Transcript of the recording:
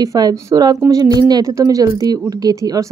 5। सो रात को मुझे नींद नहीं आई थी तो मैं जल्दी उठ गई थी और।